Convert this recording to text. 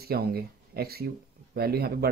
क्या होंगे, x की वैल्यू यहाँ पे बढ़।